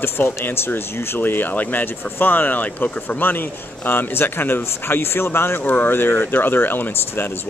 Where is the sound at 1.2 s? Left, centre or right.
Left.